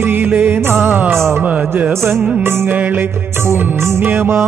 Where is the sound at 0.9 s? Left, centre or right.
Right.